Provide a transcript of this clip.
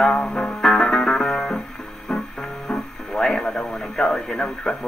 Well, I don't want to cause you no trouble.